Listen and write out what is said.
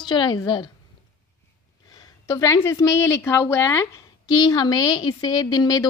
Moisturiser. तो friends, इसमें ये लिखा हुआ है कि हमें इसे दिन में 2